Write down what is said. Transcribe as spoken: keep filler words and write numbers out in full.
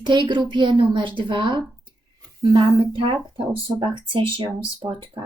W tej grupie numer dwa mamy tak, ta osoba chce się spotkać.